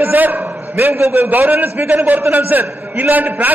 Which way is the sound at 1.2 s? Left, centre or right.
Right.